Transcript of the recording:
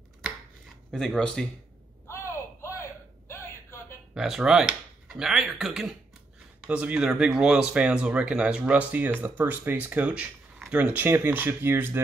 What do you think, Rusty? Oh, player! Now you're cooking. That's right. Now you're cooking. Those of you that are big Royals fans will recognize Rusty as the first base coach during the championship years there.